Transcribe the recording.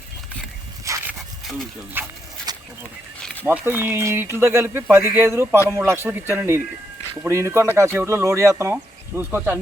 మొత్తం ఈ వీటితో కలిపి 10 గేదెలు 13 లక్షలకి ఇచ్చానండి దీనికి. ఇప్పుడు ఇనుకొండ కాసేపట్లో లోడ్ చేస్తున్నాం, చూసుకోవచ్చు.